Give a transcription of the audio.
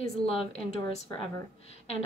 His love endures forever. And